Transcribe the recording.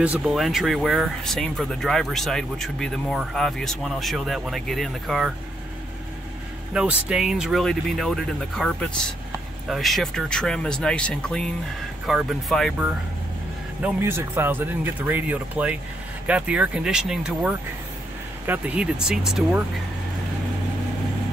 Visible entry wear, same for the driver's side, which would be the more obvious one. I'll show that when I get in the car. No stains really to be noted in the carpets. Shifter trim is nice and clean. Carbon fiber. No music files. I didn't get the radio to play. Got the air conditioning to work. Got the heated seats to work.